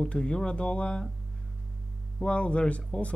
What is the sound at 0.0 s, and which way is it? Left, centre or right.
Speech, centre.